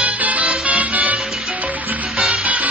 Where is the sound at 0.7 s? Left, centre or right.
Right.